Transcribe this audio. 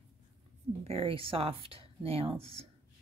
Very soft nails.